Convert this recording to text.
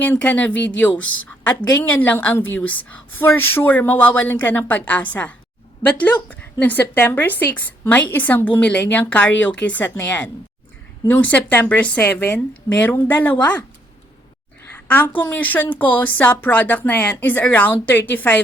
Ka na videos at ganyan lang ang views, for sure mawawalan ka ng pag-asa. But look, nung September 6, may isang bumili niyang karaoke set na yan. Nung September 7, merong dalawa. Ang commission ko sa product na yan is around 35.